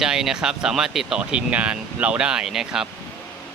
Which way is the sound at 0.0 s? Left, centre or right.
Centre.